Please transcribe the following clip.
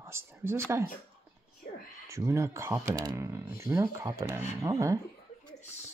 Who's this guy? Juna Koppinen. Juna Koppinen. Okay.